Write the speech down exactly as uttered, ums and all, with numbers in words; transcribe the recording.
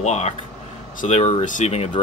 Lock, so they were receiving a direct.